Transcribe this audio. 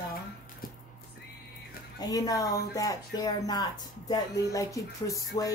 And you know that they are not deadly like you persuade.